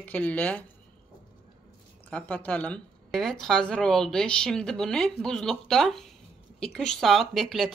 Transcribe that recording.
Şekilde kapatalım. Evet, hazır oldu. Şimdi bunu buzlukta 2-3 saat beklet.